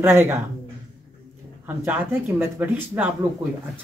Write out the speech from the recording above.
रहेगा। हम चाहते हैं कि मैथमेटिक्स में आप लोग कोई अच्छा।